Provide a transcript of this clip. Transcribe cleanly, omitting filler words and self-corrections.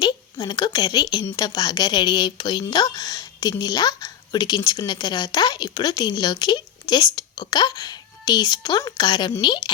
మనకు కర్రీ ఎంత బాగా రెడీ అయిపోయిందో. దీన్ని ఇలా ఉడికించుకున్న తర్వాత ఇప్పుడు దీనిలోకి జస్ట్ ఒక టీ స్పూన్ కారంని.